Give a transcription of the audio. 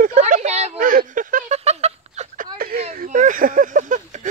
I already have one. I already have one.